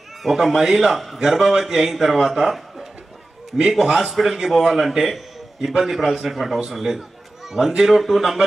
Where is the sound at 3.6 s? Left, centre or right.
Centre.